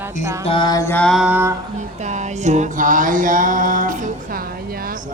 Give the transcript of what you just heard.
หิตายะ หิตายะ สุขายะ สุขายะ